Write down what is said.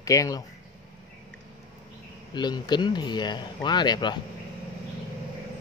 Keng luôn. Lưng kính thì quá đẹp rồi.